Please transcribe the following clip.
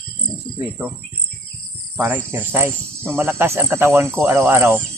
Yan ang sikreto para exercise. So, malakas ang katawan ko araw-araw.